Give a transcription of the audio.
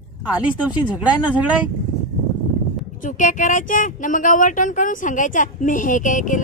आलीस तमशी झगडाय ना झगडाय. चुक्या करायच्या ना मग ओव्हरटोन करून सांगायचा मी हे काय केलं.